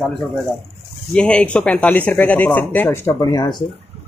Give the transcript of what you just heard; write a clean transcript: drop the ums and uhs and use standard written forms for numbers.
40 रुपये का। ये है 145 रुपये का, देख सकते हैं। इसका स्टफ बढ़िया है इसे।